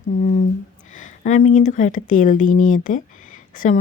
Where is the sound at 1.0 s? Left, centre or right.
Left.